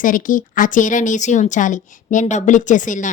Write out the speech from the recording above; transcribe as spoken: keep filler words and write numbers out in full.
సరికి ఆ చీర నేసి ఉంచాలి. నేను డబ్బులు ఇచ్చేసి వెళ్ళాను.